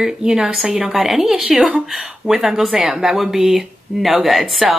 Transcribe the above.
You know, so you don't got any issue with Uncle Sam. That would be no good. So.